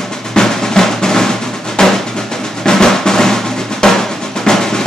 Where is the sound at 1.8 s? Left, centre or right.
Centre.